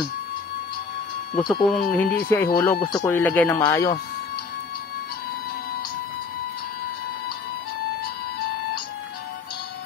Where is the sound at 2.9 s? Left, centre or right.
Centre.